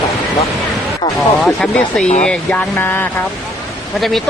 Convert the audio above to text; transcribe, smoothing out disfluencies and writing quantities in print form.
3เนาะค่าเข้า อ๋อ ชั้นที่ 40 บาท 4ยางนาครับ มันจะมี